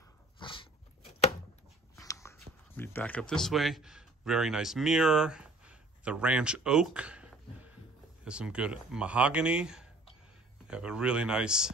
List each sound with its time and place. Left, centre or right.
0.4 s dog: centre
2.0 s speech: centre